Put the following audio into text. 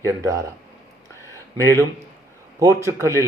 என்றாராம். மேலும் போர்ச்சுகலில்